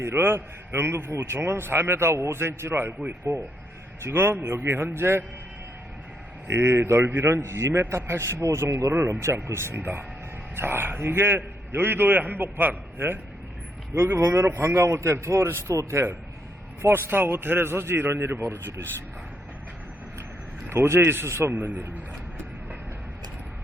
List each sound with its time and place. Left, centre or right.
0.0 s a man's voice: right
3.3 s a man's voice: right
4.0 s a man's voice: right
6.5 s a man's voice: right
9.0 s a man's voice: right
9.2 s a man's voice: right
14.0 s a man's voice: right
16.8 s a man's voice: right
20.7 s a man's voice: right
21.5 s a man's voice: right